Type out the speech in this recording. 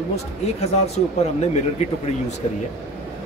Almost 1000 से ऊपर हमने मिरर की टुकड़ी यूज़ करी है।